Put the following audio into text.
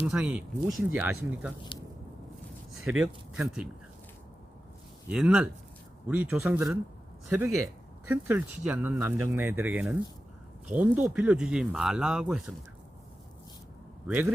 영상이 무엇인지 아십니까? 새벽 텐트입니다. 옛날 우리 조상들은 새벽에 텐트를 치지 않는 남정네들에게는 돈도 빌려주지 말라고 했습니다. 왜